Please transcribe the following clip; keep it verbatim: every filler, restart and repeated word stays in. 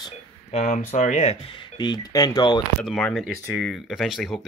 Um, so yeah, the end goal at the moment is to eventually hook